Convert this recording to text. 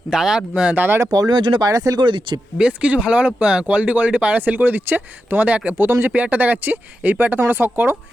দাদা একটা প্রবলেমের জন্য পায়রা সেল করে দিচ্ছে। বেশ কিছু ভালো ভালো কোয়ালিটি পায়রা সেল করে দিচ্ছে। তোমাদের প্রথম যে পেয়ারটা দেখাচ্ছি, এই পেয়ারটা তোমরা শখ করো।